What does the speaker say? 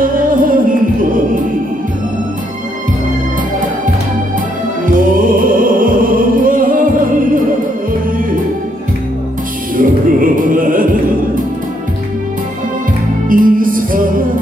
한번 너와 나의 조그만 인사.